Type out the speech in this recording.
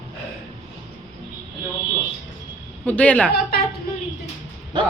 ಮುದ್ದು ಎಲ್ಲ.